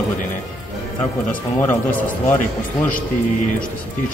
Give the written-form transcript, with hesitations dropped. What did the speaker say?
Godine. Tako da smo morali dosta stvari posložiti i što se tiče